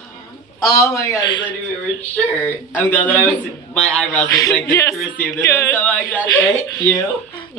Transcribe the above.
Oh my god, it's my new favorite shirt. I'm glad that my eyebrows look like this to receive this. Good. I'm so glad. Thank you.